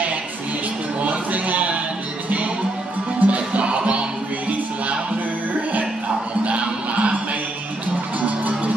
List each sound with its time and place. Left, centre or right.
1.0 s music: right
3.2 s music: right
6.4 s music: right
8.2 s music: right